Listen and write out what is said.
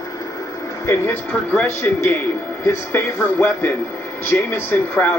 In his progression game, his favorite weapon, Jamison Crowder.